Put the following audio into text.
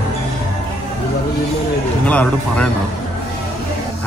നിങ്ങൾ ആരോടും പറയണ്ട.